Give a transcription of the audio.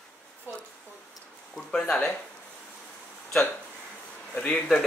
Fourth. कुठपर्यंत आलंय? चल, रीड the.